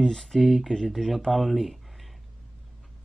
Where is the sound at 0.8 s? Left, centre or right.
Centre.